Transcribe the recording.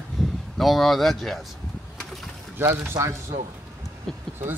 No more of that jazz. The jazzercise is over. So this